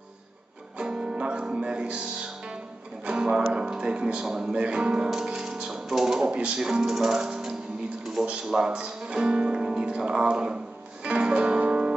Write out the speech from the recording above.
Nachtmerries in de ware betekenis van een merrie, namelijk iets wat bovenop je zit in de nacht en je niet loslaat, waardoor je niet kan ademen.